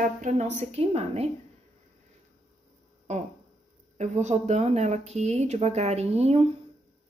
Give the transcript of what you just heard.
Pra não se queimar, né? Ó, eu vou rodando ela aqui devagarinho.